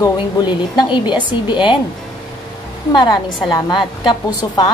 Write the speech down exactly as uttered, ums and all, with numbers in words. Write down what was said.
Goin' Bulilit ng A B S C B N. Maraming salamat, Kapuso Fam!